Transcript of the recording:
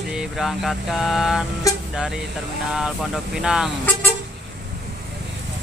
Diberangkatkan dari Terminal Pondok Pinang.